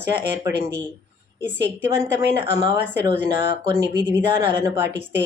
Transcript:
ఏర్పడింది. ఈ శక్తివంతమైన అమావాస్య రోజున కొన్ని విధి విధానాలను పాటిస్తే.